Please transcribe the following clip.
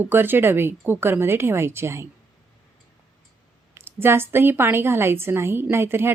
कुकरचे डबे कुकरमध्ये ठेवायचे आहे. जास्तही पाणी घालायचं नाही, नाहीतर ह्या.